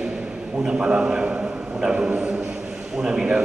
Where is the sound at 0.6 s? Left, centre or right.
Right.